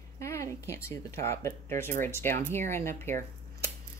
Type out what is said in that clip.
I can't see the top, but there's a ridge down here and up here.